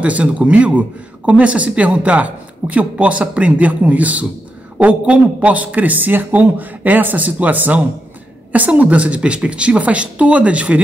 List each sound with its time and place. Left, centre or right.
0.0 s a man's voice: right